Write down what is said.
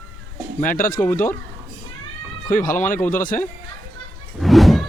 ম্যাড্রাস কবুতর, খুবই ভালো মানের কবুতর আছে।